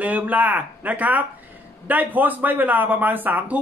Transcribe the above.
ลืมล่ะนะครับ ได้โพสต์ไว้เวลาประมาณ3 ทุ่ม